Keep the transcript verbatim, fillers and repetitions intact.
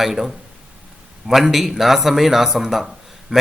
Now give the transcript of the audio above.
ஆகிடும். வண்டி நாசமே நாசம்தான்.